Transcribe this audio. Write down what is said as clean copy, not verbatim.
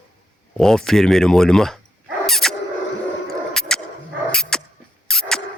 Aferin benim oğluma.